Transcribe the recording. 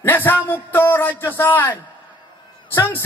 নেশা মুক্ত রাজ্য চাই।